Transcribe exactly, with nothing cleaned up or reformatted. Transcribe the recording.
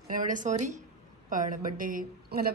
એના માટે સોરી, પણ બર્થડે મતલબ.